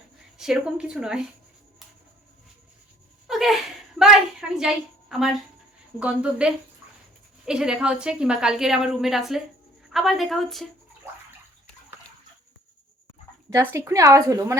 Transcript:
সেরকম কিছু নয়। ওকে বাই, আমি যাই আমার গন্তব্যে, এসে দেখা হচ্ছে, কিংবা কালকের আমার রুমমেট আসলে আবার দেখা হচ্ছে। জাস্ট এক্ষুনি আওয়াজ হলো, মানে।